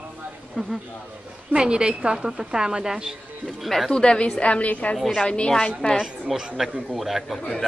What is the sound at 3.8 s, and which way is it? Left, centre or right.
A woman's voice, left.